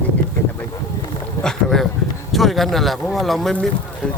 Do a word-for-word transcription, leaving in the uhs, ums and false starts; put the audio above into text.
ช่วยกันนั่นแหละเพราะว่าเราไม่มี